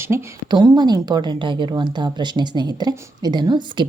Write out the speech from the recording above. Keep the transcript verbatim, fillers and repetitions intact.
ತುಂಬಾ ಇಂಪಾರ್ಟೆಂಟ್ ಆಗಿರುವಂತಹ ಪ್ರಶ್ನೆ ಸ್ನೇಹಿತರೆ, ಇದನ್ನು ಸ್ಕಿಪ್.